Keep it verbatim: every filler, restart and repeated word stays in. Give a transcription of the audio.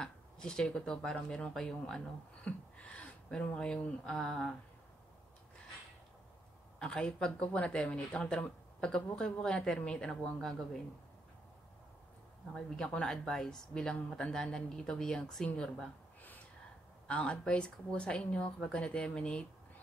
I-share ko to para meron kayong ano, meron kayong ah uh, okay, pagka po na-terminate, ang pagka po kayo po kayo na-terminate, ano po ang gagawin? Okay, bigyan ko na advice bilang matanda na dito, bilang senior ba? Ang advice ko po sa inyo kapag ka na-terminate,